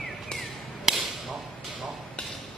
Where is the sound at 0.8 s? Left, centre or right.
Centre.